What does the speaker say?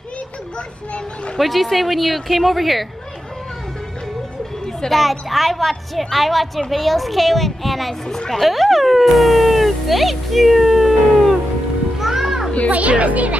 What'd you say when you came over here? You said that I watch your videos, Kaylin, and I subscribe. Oh, thank you. Mom, wait, you can see that.